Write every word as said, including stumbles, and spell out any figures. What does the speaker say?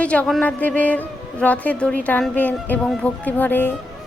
জগন্নাথ দেবের রথের দড়ি টানবেন এবং ভক্তিভরে।